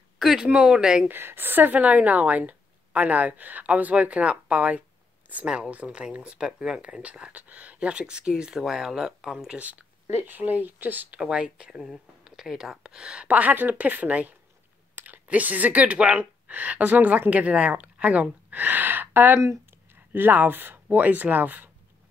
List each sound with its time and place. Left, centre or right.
0.2 s speech: centre
1.0 s speech: right; by 9.6 s centre
9.6 s speech: right
11.1 s speech: centre; by 19.3 s right
19.3 s speech: right
20.1 s speech: right